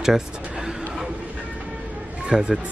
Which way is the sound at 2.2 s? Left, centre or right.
Right.